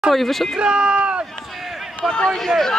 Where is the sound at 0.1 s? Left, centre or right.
Centre.